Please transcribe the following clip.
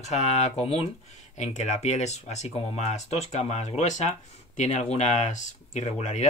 Común, en que la piel es así como más tosca, más gruesa, tiene algunas irregularidades.